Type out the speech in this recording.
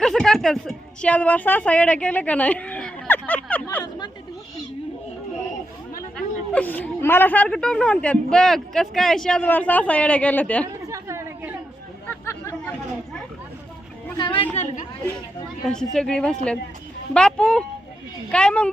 कसं करतात? शेजवार सासा येड्या केलं का नाही? मला सारखं टोमणं म्हणतात, बघ कस काय शेजवार सासा येड्या केल्या त्या. अशी सगळी बसल्यात. बापू काय मग?